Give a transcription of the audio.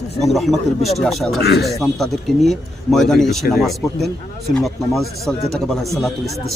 এবং রহমতের বৃষ্টির আশায় আল্লাহ ইসলাম তাদেরকে নিয়ে ময়দানে এসে নামাজ পড়তেন, সুন্নত নামাজ যেটাকে বলা হয় সালাতুল।